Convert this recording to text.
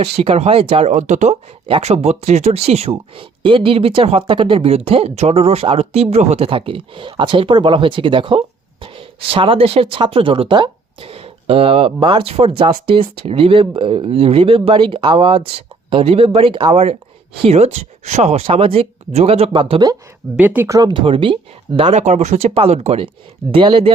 শিকার হয়, যার অন্তত 132 জন শিশু। এ নির্বিচার হত্যাকাণ্ডের বিরুদ্ধে জনরোষ আরও তীব্র হতে থাকে। আচ্ছা, এরপরে বলা হয়েছে কি দেখো, সারা দেশের ছাত্র জনতা March for Justice, Remembering Our Heroes সহ সামাজিক যোগাযোগ মাধ্যমে ব্যতিক্রমধর্মী নানা কর্মসূচি পালন করে। দেয়ালে দেয়ালে।